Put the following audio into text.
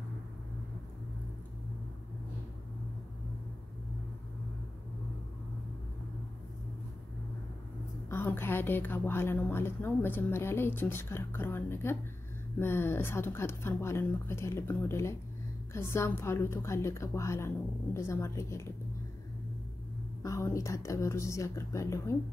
አሁን ከ20 ደቂቃ በኋላ ነው ማለት ነው። መጀመሪያ ላይ ይቺ የምትሽከረከረዋን ነገር እሳቱን ካጠፋን በኋላ ነው መክፈት ያለብን ወደ ላይ። ከዛ እንፋሎቱ ካለቀ በኋላ ነው እንደዛ ማድረግ ያለብን። አሁን የታጠበ ሩዝ እዚህ አቅርቤያለሁኝ።